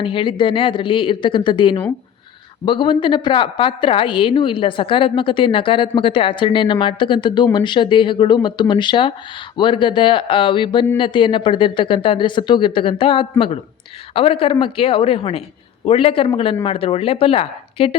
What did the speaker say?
ಹೇಳಿದ್ದೇನೆ. ಅದರಲ್ಲಿ ಇರ್ತಕ್ಕಂಥದ್ದೇನು? ಭಗವಂತನ ಪಾತ್ರ ಏನೂ ಇಲ್ಲ. ಸಕಾರಾತ್ಮಕತೆ, ನಕಾರಾತ್ಮಕತೆ ಆಚರಣೆಯನ್ನು ಮಾಡ್ತಕ್ಕಂಥದ್ದು ಮನುಷ್ಯ ದೇಹಗಳು ಮತ್ತು ಮನುಷ್ಯ ವರ್ಗದ ವಿಭಿನ್ನತೆಯನ್ನು ಪಡೆದಿರ್ತಕ್ಕಂಥ, ಅಂದರೆ ಸತ್ತೋಗಿರ್ತಕ್ಕಂಥ ಆತ್ಮಗಳು. ಅವರ ಕರ್ಮಕ್ಕೆ ಅವರೇ ಹೊಣೆ. ಒಳ್ಳೆ ಕರ್ಮಗಳನ್ನು ಮಾಡಿದ್ರೆ ಒಳ್ಳೆ ಫಲ, ಕೆಟ್ಟ.